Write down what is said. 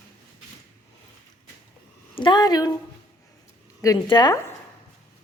দারুণ। গুনটা।